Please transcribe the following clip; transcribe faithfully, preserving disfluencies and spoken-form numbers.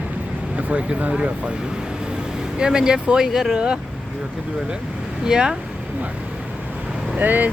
Jeg får ikke den rødfargen. Ja, men jeg får ikke rød. Gjør ikke du heller? Ja. Nei. Eh,